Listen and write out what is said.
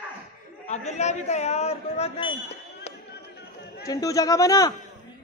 अब्दुल्ला भी था यार, कोई बात नहीं। चिंटू जगह बना।